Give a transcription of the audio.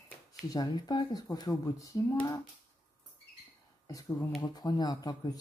Si j'arrive pas, qu'est-ce qu'on fait au bout de 6 mois? Est-ce que vous me reprenez en tant que